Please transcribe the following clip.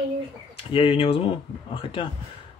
Я ее не возьму, а хотя.